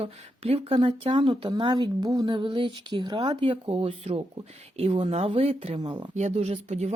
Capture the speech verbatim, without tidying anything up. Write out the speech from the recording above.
Плівка натягнута, навіть був невеличкий град якогось року, і вона витримала. Я дуже сподіваюся,